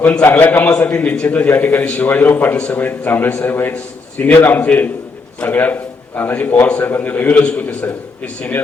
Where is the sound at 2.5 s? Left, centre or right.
Centre.